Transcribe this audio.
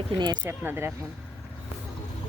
নিয়ে এসে আপনাদের এখন।